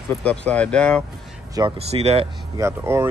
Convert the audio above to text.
Flipped upside down. Y'all can see that. You got the Oreo.